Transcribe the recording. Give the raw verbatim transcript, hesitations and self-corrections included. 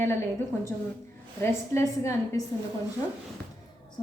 లేదు, కొంచెం రెస్ట్లెస్గా అనిపిస్తుంది కొంచెం. సో.